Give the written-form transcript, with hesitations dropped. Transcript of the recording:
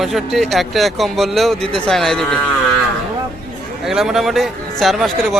65, একটা এক কম বললেও দিতে চায় না এই দুটি। এগুলা মোটামুটি 4 মাস করে।